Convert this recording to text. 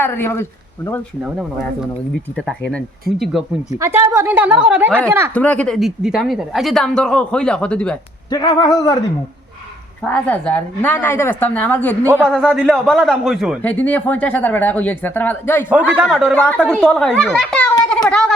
আর মনে হয় শোনাও না, মনে হয় আছে, মনে হয় বিটিটা থাকে না, শুনছি গপ শুনছি। আচ্ছা, তুমি দাম দর করো, বেশ না। তোমরা কি দিতাম নি তারে? আচ্ছা, দাম দর কইলা কত দিবা? টাকা 5000 দিমু। 5000? না না, এটা বেচতাম না। আমার এদিন ও 5000 দিলে বালা দাম কইছুন। সেদিন 50,000 বেটা কই গেছে তার যাই। ও কিতা মাটর বা আস্তা করে তল খাইছো। 1 লাখ টাকা হয়ে গেছে বেটা।